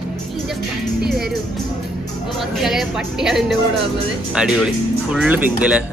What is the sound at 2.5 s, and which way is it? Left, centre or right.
A woman's voice, centre.